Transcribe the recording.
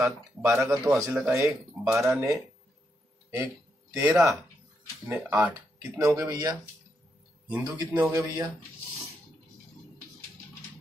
7, 12 का 2 हासिल लगा 1, 12 ने 1, 13 ने 8, कितने हो गए भैया? हिंदू कितने हो गए भैया?